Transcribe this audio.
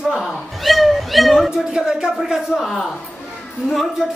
स्वाहा। मोहन चोट के लड़का फड़का स्वाहा। मोहन चोट।